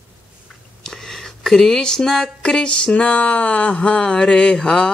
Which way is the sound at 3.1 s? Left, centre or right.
Left.